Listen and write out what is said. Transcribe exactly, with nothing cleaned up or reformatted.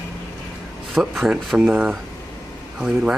Footprint from the Hollywood Wax.